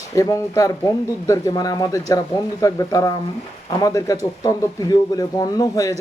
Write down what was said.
এবং তার বন্ধুদেরকে, মানে আমাদের যারা বন্ধু থাকবে তারা আমাদের কাছে অত্যন্ত প্রিয় বলে গণ্য হয়ে।